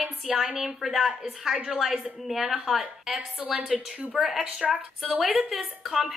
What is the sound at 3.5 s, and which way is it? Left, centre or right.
Speech, right.